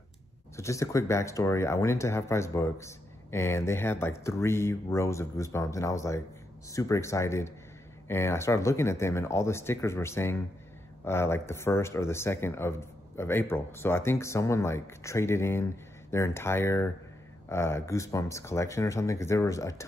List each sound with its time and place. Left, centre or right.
0.6 s speech: centre